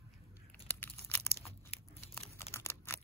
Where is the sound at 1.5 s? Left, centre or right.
Centre.